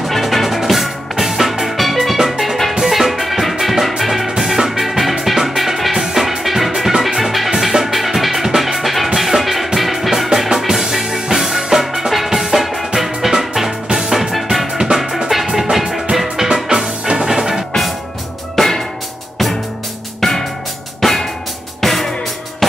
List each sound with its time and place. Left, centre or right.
0.2 s music: centre
14.3 s music: centre
14.7 s music: right
15.0 s music: centre
16.3 s music: centre
17.2 s music: centre
18.6 s music: centre
20.2 s music: centre
21.0 s drum: centre
21.8 s music: centre